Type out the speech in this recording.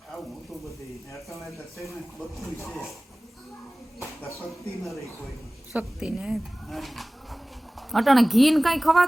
આવું હતું બધી. ને અટાણે તો છે ને બધું છે, તો શક્તિ ન રહી કોઈ. શક્તિને. ના. અટાણે ઘી ને કઈ ખવા.